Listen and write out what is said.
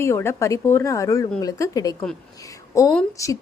பரிபூர்ண அருள் உங்களுக்கு கிடைக்கும். ஓம்.